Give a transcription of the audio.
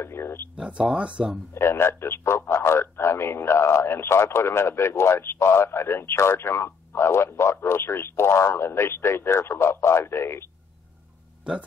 Years. That's awesome. And that just broke my heart. I mean, and so I put them in a big wide spot. I didn't charge them. I went and bought groceries for them, and they stayed there for about 5 days. That's